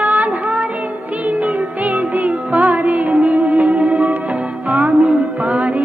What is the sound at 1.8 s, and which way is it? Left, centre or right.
Music, right.